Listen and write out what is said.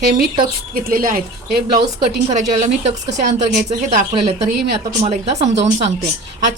हे मी टक्स घेतलेले आहेत. हे ब्लाऊज कटिंग करायच्या वेळेला मी टक्स कसे अंतर घ्यायचं हे दाखवलेलं आहे, तरीही मी आता तुम्हाला एकदा समजावून सांगते. हा.